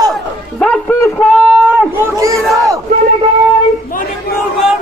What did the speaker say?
Justice for Kuki! Against Manipur.